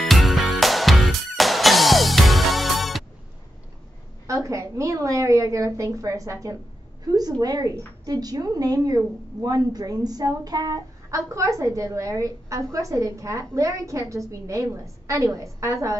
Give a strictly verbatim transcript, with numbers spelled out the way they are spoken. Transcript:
Okay, me and Larry are gonna think for a second. Who's Larry? Did you name your one brain cell cat? Of course I did, Larry. Of course I did, Cat. Larry can't just be nameless. Anyways, as I